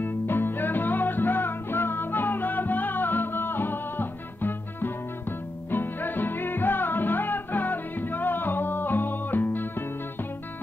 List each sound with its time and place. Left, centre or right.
0.0 s music: left